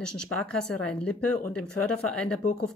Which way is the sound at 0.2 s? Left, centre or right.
Centre.